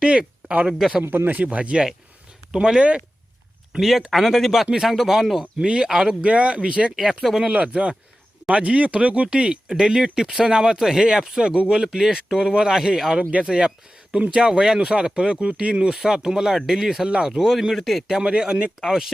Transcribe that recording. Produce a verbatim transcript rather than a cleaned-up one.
आरोग्यसंपन्न अशी भाजी आहे. तुम्हाला मी एक आनंदाची बातमी सांगतो भावांनो, मी आरोग्यविषयक ॲपचं बनवलं. ज माझी प्रकृती डेली टिप्स नावाचं हे ॲप्सचं गुगल प्ले स्टोअरवर आहे. आरोग्याचं ॲप तुमच्या वयानुसार, प्रकृतीनुसार तुम्हाला डेली सल्ला रोज मिळते. त्यामध्ये अनेक आवश्यक.